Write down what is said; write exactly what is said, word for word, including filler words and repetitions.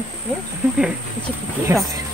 Es chiquitito.